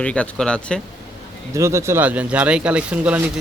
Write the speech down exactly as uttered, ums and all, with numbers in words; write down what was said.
কাজ করা আছে। দ্রুত চলে আসবেন যারা এই কালেকশনগুলো নিতে।